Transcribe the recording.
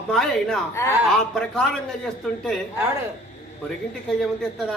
అమ్మాయి అయినా ఆ ప్రకారంగా చేస్తుంటే పొరుగింటి కయ్యం తెస్తుందా?